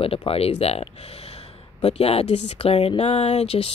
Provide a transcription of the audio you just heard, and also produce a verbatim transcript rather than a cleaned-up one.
Where the party is at. But yeah, this is Claire and I just.